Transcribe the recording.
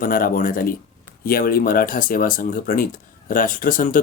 राबवण्यात आली. यावेळी मराठा सेवा संघ प्रणित राष्ट्रसंत.